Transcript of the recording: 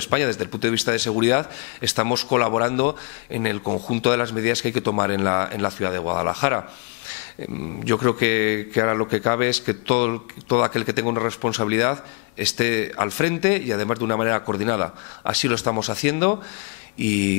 España, desde el punto de vista de seguridad, estamos colaborando en el conjunto de las medidas que hay que tomar en la ciudad de Guadalajara. Yo creo que ahora lo que cabe es que todo aquel que tenga una responsabilidad esté al frente y además de una manera coordinada. Así lo estamos haciendo y